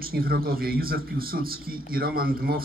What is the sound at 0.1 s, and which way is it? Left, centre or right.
A man's voice, right.